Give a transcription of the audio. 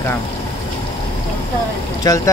काम चलता।